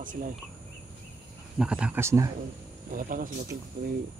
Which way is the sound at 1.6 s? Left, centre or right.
Centre.